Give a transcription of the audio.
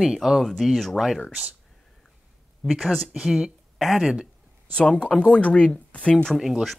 Of these writers, because he added, so I'm going to read Theme from English.